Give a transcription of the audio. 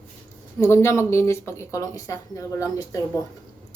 Maganda maglinis pag ikaw lang isa, dahil walang disturbo.